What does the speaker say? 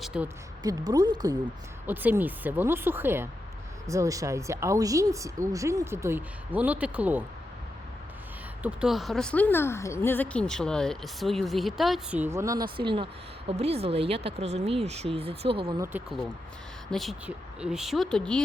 Бачите, от під брунькою оце місце, воно сухе залишається, а у жінки той воно текло. Тобто рослина не закінчила свою вегетацію, вона насильно обрізала, і я так розумію, що із-за цього воно текло. Значить, що тоді?